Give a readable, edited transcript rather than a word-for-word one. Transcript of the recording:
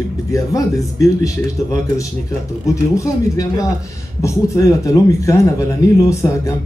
בדיעבד הסביר לי שיש דבר כזה שנקרא תרבות ירוחמית, והיא אמרה, בחור צעיר, אתה לא מכאן, אבל אני לא עושה גם.